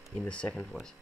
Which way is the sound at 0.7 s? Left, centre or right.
Centre.